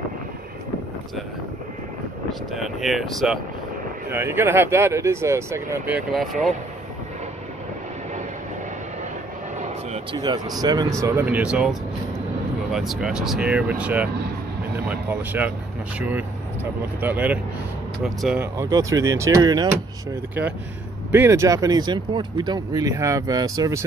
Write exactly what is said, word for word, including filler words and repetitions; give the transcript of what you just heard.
And, uh, just down here, so you know, you're gonna have that. It is a second-hand vehicle after all. It's uh, two thousand seven, so eleven years old. A couple of light scratches here, which uh, I mean, they might polish out. I'm not sure. We'll have to have a look at that later. But uh, I'll go through the interior now, show you the car. Being a Japanese import, we don't really have uh, service